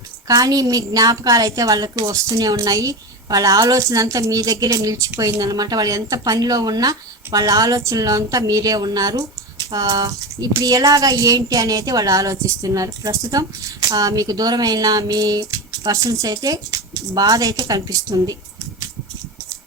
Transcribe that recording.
కానీ మీ జ్ఞాపకాలు అయితే వాళ్ళకు వస్తూనే ఉన్నాయి. వాళ్ళ ఆలోచన అంతా మీ దగ్గరే నిలిచిపోయిందనమాట. వాళ్ళు ఎంత పనిలో ఉన్నా వాళ్ళ ఆలోచనలో అంతా మీరే ఉన్నారు. ఇప్పుడు ఎలాగా ఏంటి అనేది వాళ్ళు ఆలోచిస్తున్నారు. ప్రస్తుతం మీకు దూరమైన మీ పర్సన్స్ అయితే బాధ అయితే కనిపిస్తుంది.